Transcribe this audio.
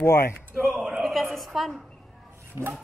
Why? Because it's fun.